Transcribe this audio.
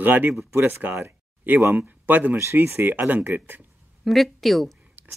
गालिब पुरस्कार एवं पद्मश्री से अलंकृत। मृत्यु।